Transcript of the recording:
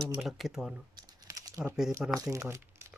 Malagkit ano. Para pwede pa natin kon.